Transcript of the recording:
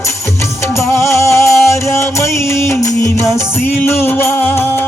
భారమైన సిలువా.